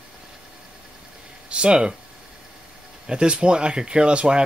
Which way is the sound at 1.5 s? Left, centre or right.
Centre.